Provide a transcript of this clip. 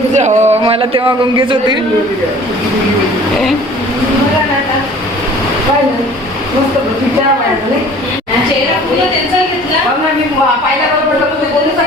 हो, मला तेव्हा गुंगीच होती. चेहरा पूर्ण त्यांचा घेतला. मी पाहिला बरोबर.